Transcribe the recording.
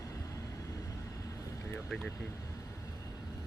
Tadi Upin Ipin.